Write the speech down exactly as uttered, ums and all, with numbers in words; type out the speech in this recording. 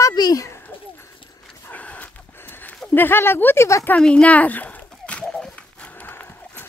Papi. Deja la Guti para caminar.